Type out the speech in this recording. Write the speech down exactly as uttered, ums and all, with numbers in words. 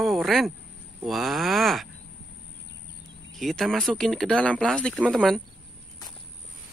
Oren. Wah. Kita masukin ke dalam plastik teman-teman.